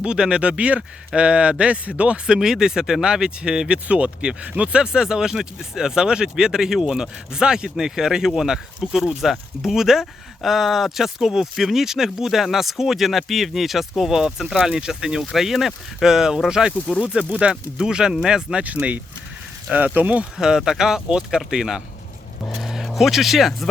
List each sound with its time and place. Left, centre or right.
0.0 s speech: centre
2.2 s speech: centre
15.2 s speech: centre
18.6 s speech: right
20.6 s speech: centre